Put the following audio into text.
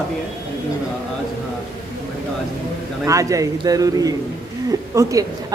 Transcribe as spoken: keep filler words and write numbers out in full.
आती हैं, लेकिन आज हाँ, मैंने कहा आज नहीं जाना ही। आ जाए, ज़रूरी है। ओके।